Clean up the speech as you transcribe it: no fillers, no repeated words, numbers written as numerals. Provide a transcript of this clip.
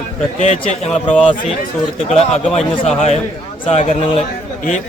പ്രത്യേകിച്ച് ഞങ്ങളെ പ്രവാസി സുഹൃത്തുക്കളെ അകമഴിഞ്ഞ സഹായം സഹകരണങ്ങൾ ഈ